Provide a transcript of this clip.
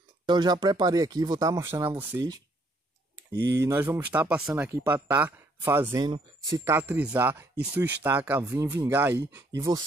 Então eu já preparei aqui, vou estar mostrando a vocês. E nós vamos estar passando aqui para estar fazendo cicatrizar e sua estaca vir vingar aí. E você.